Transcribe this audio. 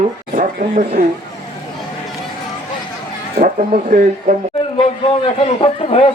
সাতম্বসী লোকজন এখানে উপস্থিত হয়েছে।